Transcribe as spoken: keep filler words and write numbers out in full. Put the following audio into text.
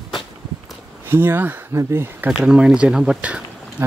यहाँ मैं भी काकरन मैं नहीं जाना, बट।